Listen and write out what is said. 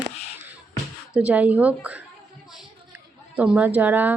তো যাই হোক, তোমরা যারা।